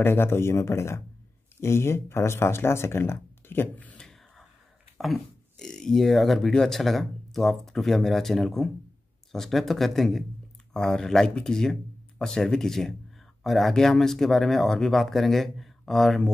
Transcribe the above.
बढ़ेगा तो ये में बढ़ेगा। यही है Faraday's first law, second law, ठीक है। हम ये अगर वीडियो अच्छा लगा तो आप कृपया मेरा चैनल को सब्सक्राइब तो कर देंगे और लाइक भी कीजिए और शेयर भी कीजिए। और आगे हम इसके बारे में और भी बात करेंगे और।